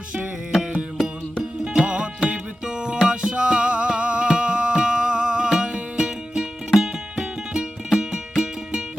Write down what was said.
মন অতৃপ্ত আশায়।